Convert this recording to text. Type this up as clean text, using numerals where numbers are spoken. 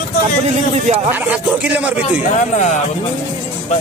Company लिख भी दिया। আর হাত করে কিনলে মারবি তুই? না না।